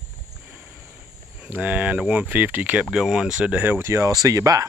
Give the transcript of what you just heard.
And the 150 kept going, said to hell with y'all, see you, bye.